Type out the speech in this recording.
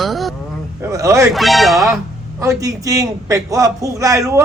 เอ้ยจริงเหรอ เอาจริง ๆ เป็กว่าพูกได้รู้